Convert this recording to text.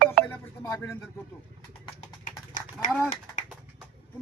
पहिल्या प्रथम अभिनंदन करतो. महाराज.